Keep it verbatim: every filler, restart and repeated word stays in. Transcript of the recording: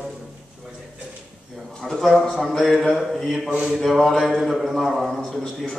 അടുത്ത സൺഡേയിൽ ഈ പള്ളി ദേവാലയത്തിന്റെ പെരുന്നാളാണ്, സെന്റ് സ്റ്റീഫൻ.